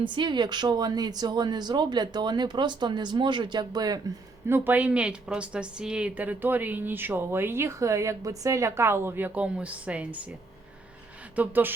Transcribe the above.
Якщо вони цього не зроблять, то вони просто не зможуть якби, ну, поиметь просто з цієї території нічого. І їх якби це лякало в якомусь сенсі. Тобто,